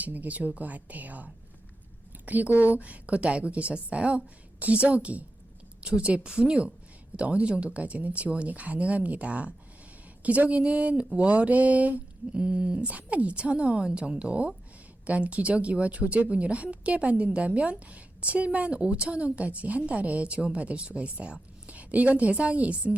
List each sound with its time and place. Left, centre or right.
0.0 s a woman's voice: right